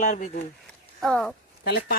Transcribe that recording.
আর বেগুন। ও। তাহলে।